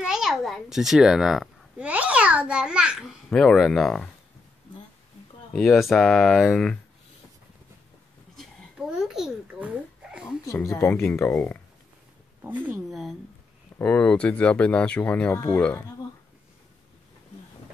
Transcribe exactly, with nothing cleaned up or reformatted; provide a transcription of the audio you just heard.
没有人。机器人啊？没有人呐。没有人啊。一二三。绷紧狗。什么是绷紧狗？绷紧人。哦，这只要被拿去换尿布了。